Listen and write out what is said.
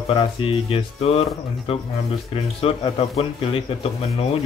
Operasi gestur untuk mengambil screenshot ataupun pilih ketuk menu.